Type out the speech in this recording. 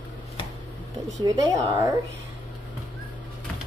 But here they are.